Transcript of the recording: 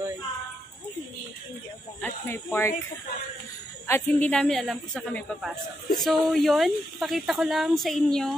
At may park. At hindi namin alam kung saan kami papasok. So, yon, pakita ko lang sa inyo.